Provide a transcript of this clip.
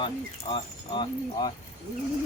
আয় আয় আয়।